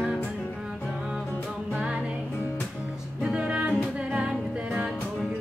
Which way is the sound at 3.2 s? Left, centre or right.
Centre.